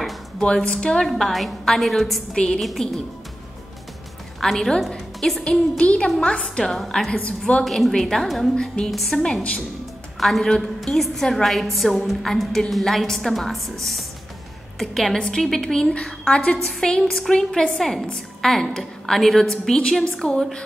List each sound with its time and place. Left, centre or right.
0.4 s a woman's voice: centre
2.3 s a woman's voice: centre
2.6 s a woman's voice: centre
4.4 s a woman's voice: centre
5.8 s a woman's voice: centre
7.1 s a woman's voice: left
7.6 s a woman's voice: centre
8.9 s a woman's voice: centre
10.2 s a woman's voice: centre
14.8 s a woman's voice: centre
15.1 s a woman's voice: centre